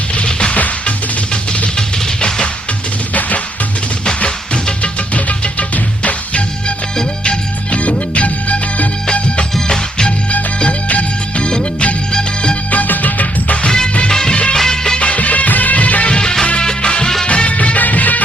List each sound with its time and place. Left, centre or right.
0.3 s music: left
0.5 s music: left
1.3 s music: left
3.1 s music: left
4.8 s music: left
9.6 s music: centre
10.8 s music: left
12.1 s music: left
12.7 s music: left
13.7 s music of bollywood: centre
14.9 s music: left
16.1 s music: centre
17.2 s music of bollywood: left